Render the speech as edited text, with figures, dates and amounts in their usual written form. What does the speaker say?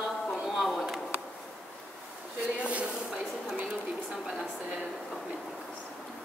Como abono. Yo leo que en otros países también lo utilizan para hacer cosméticos.